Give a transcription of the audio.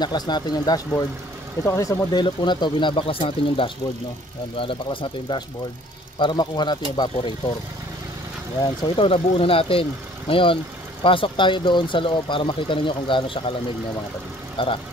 Binaklas natin yung dashboard. Ito kasi sa modelo po na to, binabaklas natin yung dashboard, no. Yan, binabaklas natin yung dashboard para makuha natin yung evaporator. Yan, so ito nabuo na natin. Ngayon, pasok tayo doon sa loob para makita ninyo kung gaano siya kalamig na mga padi. Tara.